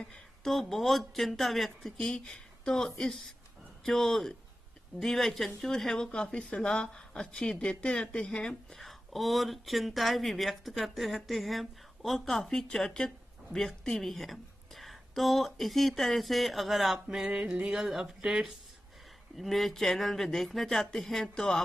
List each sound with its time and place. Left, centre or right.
0.4 s speech: centre
2.0 s speech: centre
8.7 s speech: centre